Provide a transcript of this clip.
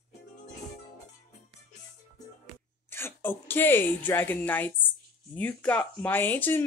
Okay, Dragon Knights, you got my ancient